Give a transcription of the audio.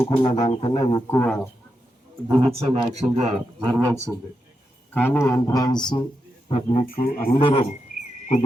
అనుకున్న దానికన్నా ఎక్కువ బీభత్సం యాక్చువల్గా జరగాల్సింది. కానీ ఎంప్లాయీస్, పబ్లిక్ అందరం.